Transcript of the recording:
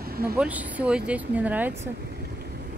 Но больше всего здесь мне нравится.